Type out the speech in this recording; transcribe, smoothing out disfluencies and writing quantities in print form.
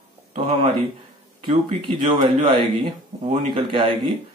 तो हमारी QP की जो वैल्यू आएगी वो निकल के आएगी।